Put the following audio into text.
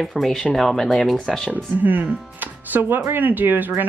Information now on my lambing sessions. So what we're gonna do is we're gonna